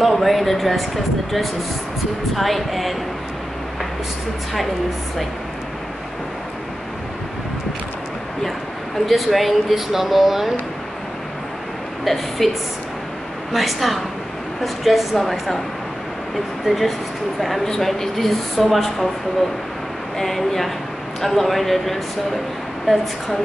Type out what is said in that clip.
Not wearing the dress because the dress is too tight and it's like, yeah. I'm just wearing this normal one that fits my style. Because dress is not my style. The dress is too tight. I'm just wearing this. This is so much comfortable, and yeah, I'm not wearing the dress, so let's continue.